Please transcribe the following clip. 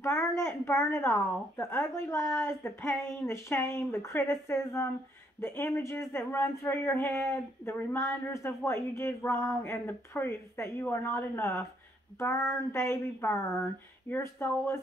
Burn it and burn it all. The ugly lies, the pain, the shame, the criticism, the images that run through your head, the reminders of what you did wrong, and the proof that you are not enough. Burn, baby, burn. Your soul is